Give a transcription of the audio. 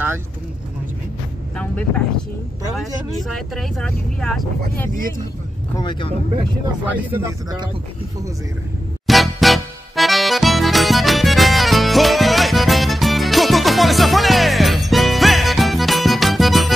Estamos longe mesmo. Estamos bem pertinho. Pra onde é mesmo? Só é 3 horas de viagem. Povoado Infinito, rapaz. Como é que é o nome? Pertinho da saída da cidade. Daqui a pouquinho tem forrozeira. Oi! Cutuco Fone Sanfoneiro! Vem!